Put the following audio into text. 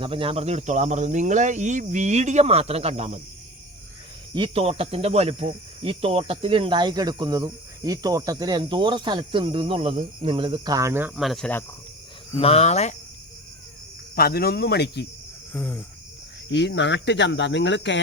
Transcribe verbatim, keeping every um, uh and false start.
അപ്പം ഞാൻ പറഞ്ഞു എടുത്തോളാൻ പറഞ്ഞു. നിങ്ങൾ ഈ വീഡിയോ മാത്രം കണ്ടാൽ മതി. ഈ തോട്ടത്തിന്റെ വലുപ്പവും ഈ തോട്ടത്തിൽ ഉണ്ടായി കിടക്കുന്നതും ഈ തോട്ടത്തിൽ എന്തോരം സ്ഥലത്തുണ്ട് എന്നുള്ളത് നിങ്ങളിത് കാണുക, മനസ്സിലാക്കുക. നാളെ പതിനൊന്ന് മണിക്ക് ഈ നാട്ടുചന്ത നിങ്ങൾ.